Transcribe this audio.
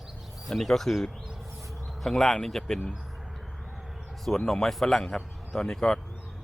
อันนี้ก็คือ ข้างล่างนี่จะเป็น สวนหน่อไม้ฝรั่งครับ ตอนนี้ก็